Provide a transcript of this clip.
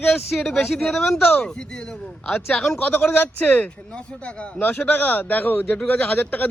এসছি, একটু বেশি দিয়ে দেবেন তো? বেশি দিয়ে দেবো। আচ্ছা, এখন কত করে যাচ্ছে? 900 টাকা। 900 টাকা। দেখো জেঠুর কাছে 1000 টাকা।